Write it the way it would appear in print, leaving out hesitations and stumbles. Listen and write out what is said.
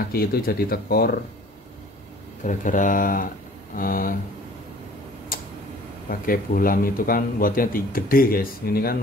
Aki itu jadi tekor gara-gara pakai bolam itu kan buatnya gede guys. Ini kan